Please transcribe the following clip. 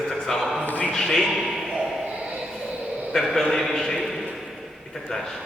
Так само мудріший, терпеливіший і так далі.